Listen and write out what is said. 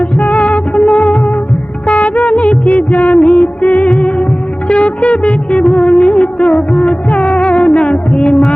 স্বপ্ন কারণে কি জানিতে, চোখে দেখে মনে তবু চাও নাকি।